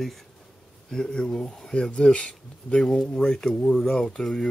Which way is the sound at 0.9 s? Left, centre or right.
Centre.